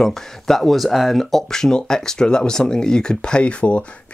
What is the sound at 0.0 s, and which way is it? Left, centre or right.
Speech, centre.